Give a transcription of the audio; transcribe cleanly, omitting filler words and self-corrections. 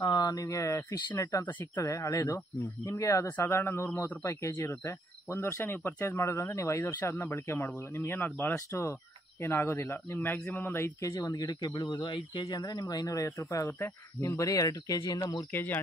ನಿಮಗೆ fish net ಅಂತ ಸಿಗ್ತದೆ ಹಳೇದು. ನಿಮಗೆ ಅದು ಸಾಧಾರಣ 130 ರೂಪಾಯಿ ಕೆಜಿ ಇರುತ್ತೆ. ಒಂದು ವರ್ಷ ನೀವು ಪರ್ಚೇಸ್ ಮಾಡೋದಂದ್ರೆ ನೀವು 5 ವರ್ಷ ಅದನ್ನ ಬಳಕೆ ಮಾಡ್ಬೋದು. ನಿಮಗೇನು ಅದು ಭಾಳಷ್ಟು ಏನಾಗೋದಿಲ್ಲ. ನಿಮ್ಗೆ ಮ್ಯಾಕ್ಸಿಮಮ್ ಒಂದು 5 ಕೆಜಿ ಒಂದು ಗಿಡಕ್ಕೆ ಬೀಳ್ಬೋದು. 5 ಕೆಜಿ ಅಂದರೆ ನಿಮ್ಗೆ 550 ರೂಪಾಯಿ ಆಗುತ್ತೆ. ನಿಮ್ಗೆ ಬರೀ 2 ಕೆಜಿಯಿಂದ 3 ಕೆಜಿ.